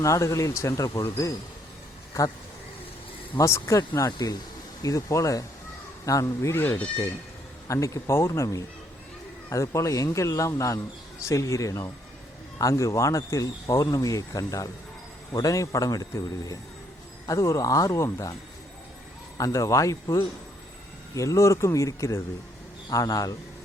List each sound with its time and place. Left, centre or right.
0.0 s a man's voice: left
3.3 s speech: left
6.5 s speech: left
7.7 s a man's voice: left
19.4 s speech: left
21.2 s a man's voice: left